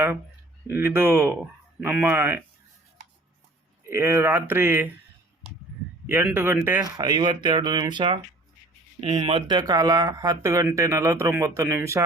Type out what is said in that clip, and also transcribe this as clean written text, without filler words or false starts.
ಇದು ನಮ್ಮ ರಾತ್ರಿ 8 ಗಂಟೆ 52 ನಿಮಿಷ, ಮಧ್ಯಕಾಲ 10 ಗಂಟೆ 49 ನಿಮಿಷ.